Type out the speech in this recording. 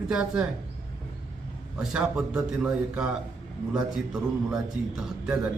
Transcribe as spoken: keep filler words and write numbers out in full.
द्यायचं आहे. अशा पद्धतीनं एका मुलाची, तरुण मुलाची इथं हत्या झाली.